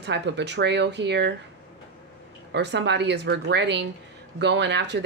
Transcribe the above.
Type of betrayal here, or somebody is regretting going after